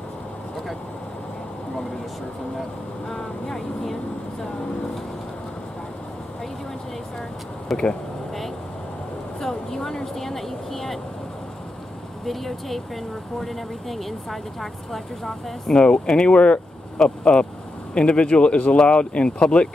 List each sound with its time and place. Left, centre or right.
3.1 s speech: centre
7.7 s speech: centre
9.4 s speech: centre
12.3 s speech: centre
15.7 s speech: left